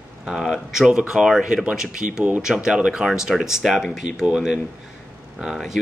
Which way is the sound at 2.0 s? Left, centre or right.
Right.